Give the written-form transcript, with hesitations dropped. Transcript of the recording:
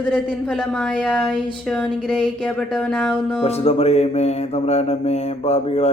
ഉദരത്തിൻ ഫലമായ ഈശോ അനുഗ്രഹിക്കപ്പെട്ടവനാവുന്നു. പരിശുദ്ധ മറിയമേ, തമ്പുരാന്റെ അമ്മേ, പാപികളായ